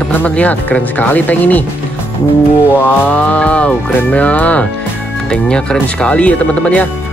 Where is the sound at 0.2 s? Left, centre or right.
Centre.